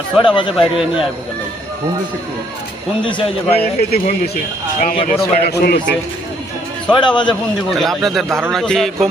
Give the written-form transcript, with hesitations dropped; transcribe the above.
6টা বাজে বাইরে নিয়ে আসবো গেলে। ফোন দিছে কি? ফোন দিছে ওই যে ভাই, ফোন দিছে। এই যে বড় ভাই ফোন দিছে। 6টা বাজে ফোন দিব। তাহলে আপনাদের ধারণা কি?